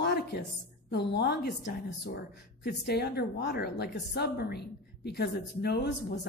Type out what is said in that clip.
Diplodocus, the longest dinosaur, could stay underwater like a submarine because its nose was